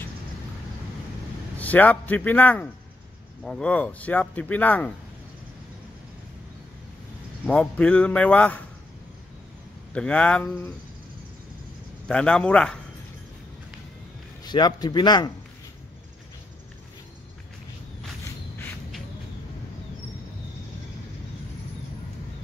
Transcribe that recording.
Siap dipinang. Monggo, siap dipinang. Mobil mewah dengan dana murah. Siap dipinang.